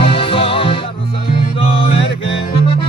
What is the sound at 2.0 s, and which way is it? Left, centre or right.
Music, left.